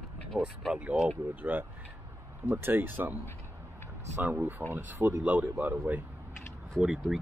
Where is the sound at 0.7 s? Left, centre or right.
Centre.